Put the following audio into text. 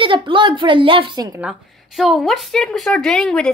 The plug for the left sink now. So what's going to start draining with the